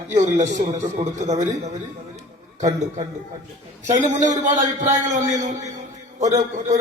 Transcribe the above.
ഈ 1 ലക്ഷം റുപ്യ കൊടുത്തത് അവര് കണ്ടു. പക്ഷെ അതിന് മുന്നേ ഒരുപാട് അഭിപ്രായങ്ങൾ വന്നിരുന്നു. ഓരോ.